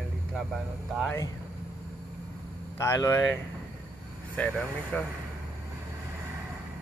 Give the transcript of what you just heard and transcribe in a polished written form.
Ali trabalha no Tai. Tyler é cerâmica.